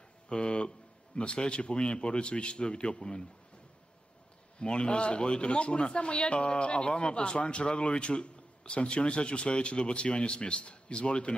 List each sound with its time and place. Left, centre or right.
0.3 s a man's voice: left
4.6 s speech: left